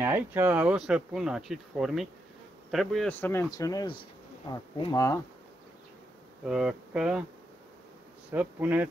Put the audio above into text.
Aici o să pun acid formic. Trebuie să menționez acum că să puneți